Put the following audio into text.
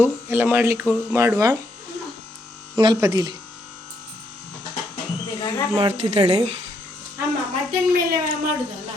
ಎಲ್ಲ ಮಾಡಲಿಕ್ಕೆ ಮಾಡುವ. ಅಲ್ಪದಿಲಿ ಮಾಡ್ತಿದ್ದಾಳೆ. ಅಮ್ಮ, ಮಧ್ಯಾಹ್ನ ಮೇಲೆ ಮಾಡುದಲ್ಲ.